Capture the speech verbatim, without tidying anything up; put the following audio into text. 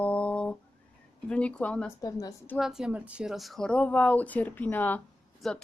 Wynikła u nas pewna sytuacja, Mert się rozchorował, cierpi na